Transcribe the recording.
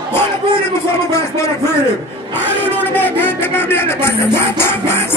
All the booty before my voice, but I I don't know about.